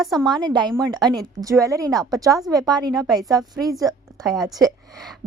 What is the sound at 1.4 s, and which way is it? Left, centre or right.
A woman's voice, centre.